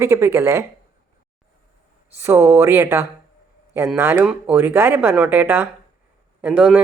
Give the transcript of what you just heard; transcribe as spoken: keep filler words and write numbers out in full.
പിടിക്കപ്പിക്കല്ലേ. Sorry ഏട്ടാ. എന്നാലും ഒരു കാര്യം പറഞ്ഞോട്ടെ ഏട്ടാ. എന്തോന്ന്?